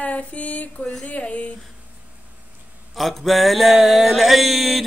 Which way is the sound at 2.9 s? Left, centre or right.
Centre.